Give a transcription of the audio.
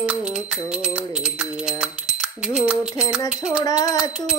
छोड़ दिया, झूठ न छोड़ा तू।